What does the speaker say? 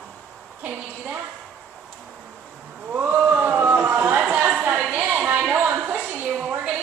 Can we do that? Whoa, let's ask that again. I know I'm pushing you, but we're going to